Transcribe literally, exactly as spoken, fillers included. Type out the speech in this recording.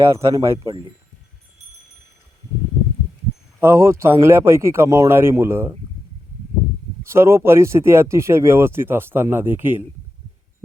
अर्थाने माहीत पडली. अहो, चांगल्यापैकी कमावणारी मुलं, सर्व परिस्थिती अतिशय व्यवस्थित असताना देखील.